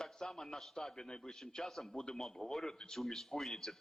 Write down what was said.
Так само на штабі найближчим часом будемо обговорювати цю міську ініціативу.